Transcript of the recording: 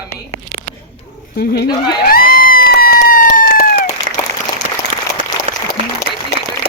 आम्ही. एकदा Myra. I think इकडे.